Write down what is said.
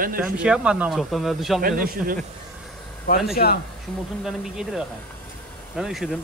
Sen bir şey yapmadın ama. Çoktan beri duş almıyordum. Ben de üşüdüm. Ben de üşüdüm. Şu montun benim bir giydir bakayım. Ben de üşüdüm.